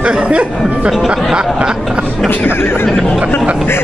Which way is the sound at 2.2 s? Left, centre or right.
Left.